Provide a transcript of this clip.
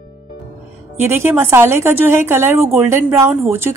ये देखिए मसाले का जो है कलर वो गोल्डन ब्राउन हो चुका।